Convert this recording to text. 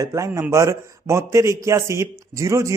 Helpline number 7281 00.